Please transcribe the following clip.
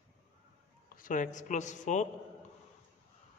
So x plus 4.